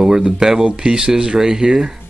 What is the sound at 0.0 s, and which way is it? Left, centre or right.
Speech, centre.